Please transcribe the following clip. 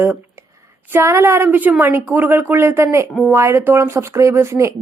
Channel ആരംഭിച്ചു മണിക്കൂറുകൾക്കുള്ളിൽ തന്നെ 3000-ത്തോളം സബ്സ്ക്രൈബേഴ്സിനെ.